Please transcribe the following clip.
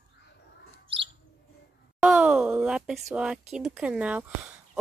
Olá pessoal aqui do canal.